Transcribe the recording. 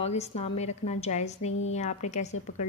इस्लाम में रखना जायज़ नहीं है, आपने कैसे पकड़।